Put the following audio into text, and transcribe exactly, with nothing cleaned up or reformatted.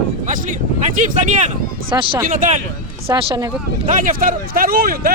Пошли. Антип, замена. Саша, Иди на дальнюю. Саша, не виходь. Даня, втор- вторую, да?